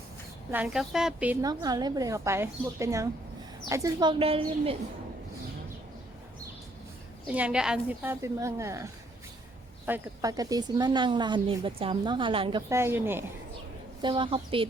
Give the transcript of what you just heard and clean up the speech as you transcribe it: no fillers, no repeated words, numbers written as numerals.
ร้านกาแฟปิดเนาะค่ะเลยบ่ได้เข้าไปบ่เป็นหยัง I just walk there a little bit. เป็นหยังเดี๋ยวอันสิพาไปเมืองอ่ะปกติสิมานั่งร้านนี้ประจำเนาะค่ะร้านกาแฟอยู่นี่ แต่ว่าเขาปิด